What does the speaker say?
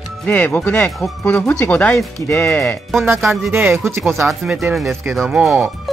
で、僕ね、コップのフチ子大好きで、こんな感じでフチ子さん集めてるんですけども、